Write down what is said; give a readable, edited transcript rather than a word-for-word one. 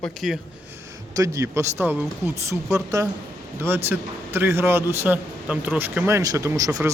Поки тоді поставив кут супорта 23 градуса, там трошки менше, тому що фреза.